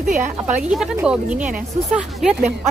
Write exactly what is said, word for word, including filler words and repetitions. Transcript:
Itu ya, apalagi kita kan bawa beginian ya, susah. Lihat deh.